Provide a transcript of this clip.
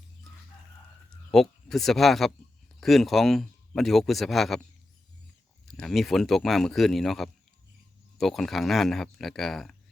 6 พฤษภาครับคืนของวันที่ 6 พฤษภาครับ มีฝนตกมาเมื่อคืนนี้เนาะครับ ตกค่อนข้างนานนะครับ แล้วก็